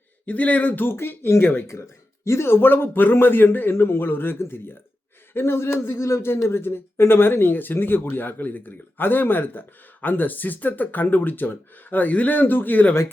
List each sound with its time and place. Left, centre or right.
0.3 s speech: left
2.2 s speech: left
6.0 s speech: left